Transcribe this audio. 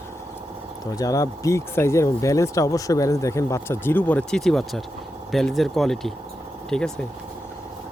তো যারা বিগ সাইজের এবং ব্যালেন্সটা অবশ্যই ব্যালেন্স দেখেন, বাচ্চা জিরো পরে চিচি বাচ্চার ব্যালেন্সের কোয়ালিটি, ঠিক আছে।